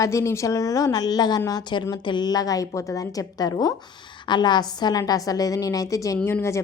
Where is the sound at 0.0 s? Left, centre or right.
Centre.